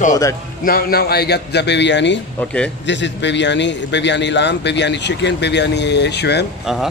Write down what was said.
Oh, that. Now I got the biryani. Okay. This is biryani, biryani lamb, biryani chicken, biryani shrimp.